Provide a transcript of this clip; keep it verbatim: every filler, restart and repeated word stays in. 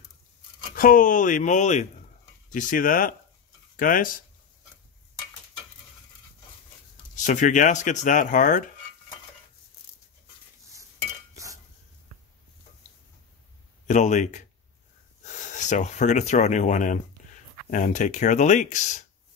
Holy moly. Do you see that, guys? So if your gasket's that hard, it'll leak. So we're gonna throw a new one in and take care of the leaks.